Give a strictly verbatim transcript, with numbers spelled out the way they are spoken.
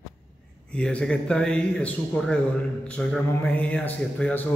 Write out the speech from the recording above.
Y ese que está ahí es su corredor. Soy Ramón Mejías y estoy a su